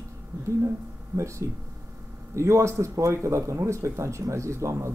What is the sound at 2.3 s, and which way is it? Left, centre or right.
Speech, right.